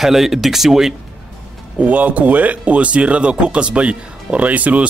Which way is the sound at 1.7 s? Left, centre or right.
Right.